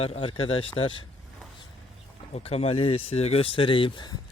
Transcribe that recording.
Arkadaşlar, o kamelyayı size göstereyim.